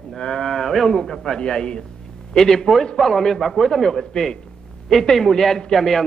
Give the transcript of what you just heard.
Não, eu nunca faria isso. E depois falam a mesma coisa a meu respeito. E tem mulheres que à meia